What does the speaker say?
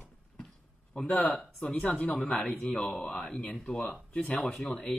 我们的索尼相机呢，我们买了已经有1年多了。之前我是用的 A。